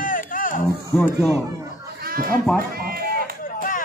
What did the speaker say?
Algojo keempat.